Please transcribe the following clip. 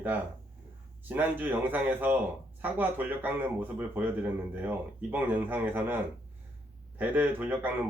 지난주 영상에서 사과 돌려 깎는 모습을 보여드렸는데요. 이번 영상에서는 배를 돌려 깎는